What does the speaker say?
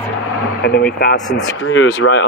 And then we fastened screws right